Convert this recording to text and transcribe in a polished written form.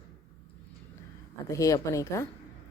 आता हे आपण एका